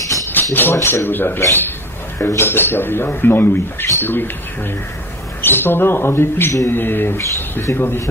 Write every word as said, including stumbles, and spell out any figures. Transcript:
Comment est-ce qu'elle vous appelait? Elle vous appelait Ferdinand? Non, Louis. Louis. Oui. Cependant, en dépit des, de ces conditions